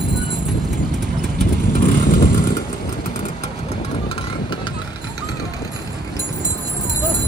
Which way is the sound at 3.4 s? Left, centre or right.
Left.